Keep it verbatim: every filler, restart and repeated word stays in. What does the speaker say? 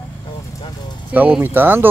Está vomitando. Está vomitando.